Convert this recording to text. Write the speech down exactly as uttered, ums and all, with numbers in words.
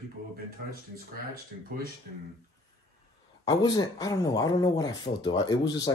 People have been touched and scratched and pushed and... I wasn't, I don't know. I don't know what I felt though. I, it was just like,